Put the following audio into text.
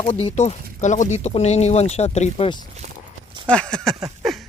Ako dito. Kala ko dito ko na iniwan siya, trippers.